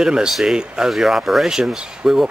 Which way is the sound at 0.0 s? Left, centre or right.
Centre.